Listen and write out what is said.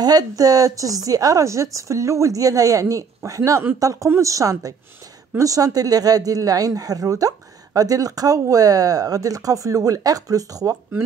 هاد التجزئة راه جات في الأول ديالها، يعني وحنا ننطلقوا من ال chantier اللي غادي لعين حروده، غادي نلقاو في الأول R+3. من.